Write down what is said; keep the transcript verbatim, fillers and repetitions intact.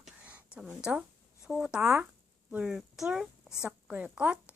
자, 먼저 소다, 물풀 섞을 것.